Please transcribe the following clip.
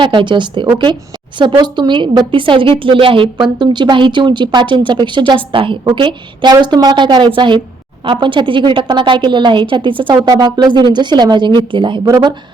टाकायची असते. Okay, suppose तुम्ही 32 साईज घेतलेली आहे पण तुमची बाहीची उंची 5 इंचापेक्षा जास्त आहे. ओके, त्यावेळेस तुम्हाला काय करायचं आहे, आपण छातीची घडी टाकताना काय केलेलं आहे, छातीचा चौथा भाग प्लस 1.5 इंच शिलाई मार्जिन घेतलेला आहे, बरोबर.